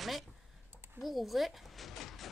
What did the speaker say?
Vous rouvrez.